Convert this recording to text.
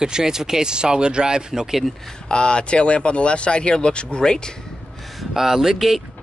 Good transfer case, it's all-wheel drive, no kidding. Tail lamp on the left side here looks great. Lid gate.